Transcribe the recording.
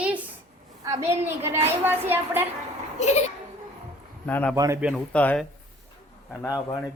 આ બેનની ઘરે આવ્યા છીએ આપણે. નાના ભાણી બેન હુતા હે. આ ના ભાણી.